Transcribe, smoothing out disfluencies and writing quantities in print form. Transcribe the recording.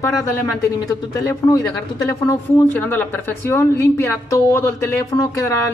Para darle mantenimiento a tu teléfono y dejar tu teléfono funcionando a la perfección. Limpiará todo el teléfono, quedará